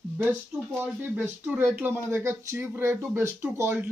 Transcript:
Best quality, best రేట్లో మన దగ్గర cheap rate, best quality.